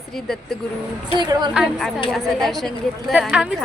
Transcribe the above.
श्री दत्तगुरु. आम्ही असं दर्शन घेतलं आणि.